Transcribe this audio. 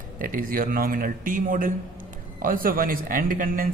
That is your nominal T model. Also one is end condenser.